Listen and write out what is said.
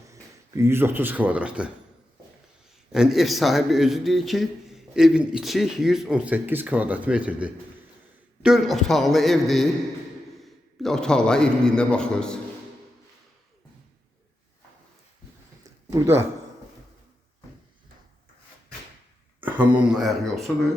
Bir 130 kvadratdır. Yəni ev sahibi özü deyir ki, evin içi 118 kvadrat metrdir. 4 otaqlı evdir. Bir də otaqların iriliyinə baxınız. Burada hamamla ayaq yolsudur.